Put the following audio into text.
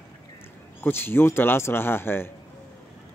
कुछ यूं तलाश रहा है।